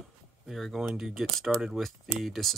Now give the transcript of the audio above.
We are going to get started with the